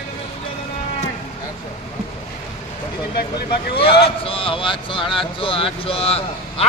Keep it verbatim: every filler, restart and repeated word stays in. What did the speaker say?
આઠસો, સવા આઠસો, સાડા આઠસો, આઠસો.